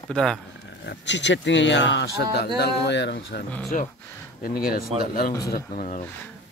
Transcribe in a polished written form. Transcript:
Beda. Chichetinga ia sa dal·dalgipa iarangsa. So, ini gena dal·arangsa ratna nangaro.